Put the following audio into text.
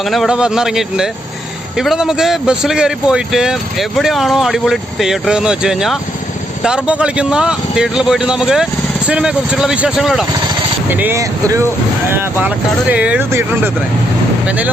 അങ്ങനെ ഇവിടെ വന്നിറങ്ങിയിട്ടുണ്ട്. ഇവിടെ നമുക്ക് ബസ്സിൽ കയറി പോയിട്ട് എവിടെയാണോ അടിപൊളി തിയേറ്റർ എന്ന് വെച്ച് കഴിഞ്ഞാൽ ടർബോ കളിക്കുന്ന തിയേറ്ററിൽ പോയിട്ട് നമുക്ക് സിനിമയെക്കുറിച്ചുള്ള വിശേഷങ്ങളിടാം. ഇനി ഒരു പാലക്കാട് ഒരു 7 തിയേറ്റർ ഉണ്ട് ഇത്രേ. അപ്പം എന്തായാലും.